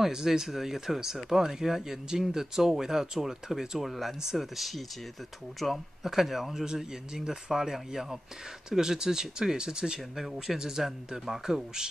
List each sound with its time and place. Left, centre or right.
0.0 s speech: centre
10.1 s speech: centre